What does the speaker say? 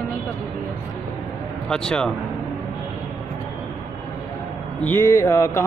नहीं कभी भी ऐसा। अच्छा, ये कहाँ?